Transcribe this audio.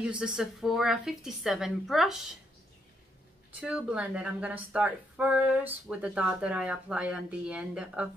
Use the Sephora 57 brush to blend it. I'm gonna start first with the dot that I apply on the end of